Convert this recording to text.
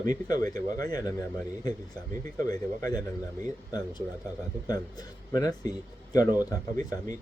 Bhikkhave devakāyānaṃ nāmāni, desissāmi bhikkhave devakāyānaṃ nāmāni. Taṃ suṇātha sādhukaṃ manasikarotha bhāsissāmīti.